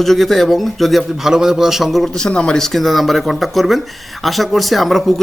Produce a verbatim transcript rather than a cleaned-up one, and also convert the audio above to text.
সহযোগিতা এবং যদি আপনি ভালো মানের পোনা সংগ্রহ করতেছেন, আমার স্ক্রিন নাম্বারে কন্ট্যাক্ট করবেন। আশা করছি আমরা পুকুর।